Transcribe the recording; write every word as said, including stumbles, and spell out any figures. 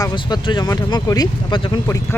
কাগজপত্র জমা টমা করি, তারপর যখন পরীক্ষা।